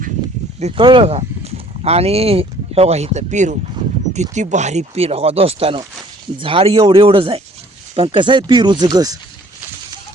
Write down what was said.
ते कळलं का? आणि हो का, इथं पेरू किती भारी पेरू. हो का दोस्तानो, झाड एवढं एवढंच आहे, पण कसं आहे पेरूचं कस.